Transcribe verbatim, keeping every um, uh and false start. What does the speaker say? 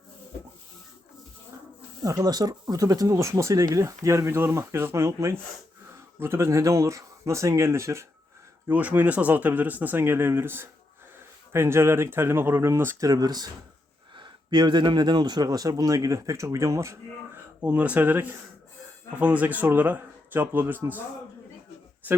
Arkadaşlar, rutubetin oluşması ile ilgili diğer videolarıma göz atmayı unutmayın. Rutubet neden olur? Nasıl engelleşir? Yoğuşmayı nasıl azaltabiliriz? Nasıl engelleyebiliriz? Pencerelerdeki terleme problemini nasıl giderebiliriz? Bir evde nem neden oluşur arkadaşlar? Bununla ilgili pek çok videom var. Onları seyrederek kafanızdaki sorulara cevap bulabilirsiniz.